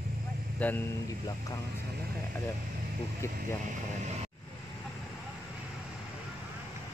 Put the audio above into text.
Dan di belakang sana kayak ada bukit yang keren banget.